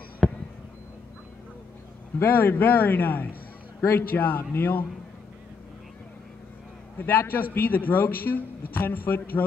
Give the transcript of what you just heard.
Very, very nice. Great job, Neil. Could that just be the drogue chute? The 10-foot drogue?